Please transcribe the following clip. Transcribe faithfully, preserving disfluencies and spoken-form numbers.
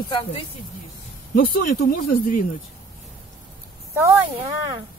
Там ты сидишь. Ну, Соню-то можно сдвинуть? Соня!